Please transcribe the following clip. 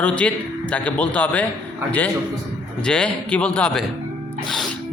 উচিত, তাকে বলতে হবে যে কি বলতে হবে?